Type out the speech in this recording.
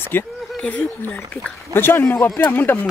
Sikia. TV kumeharibika. Najua nimewapea muda.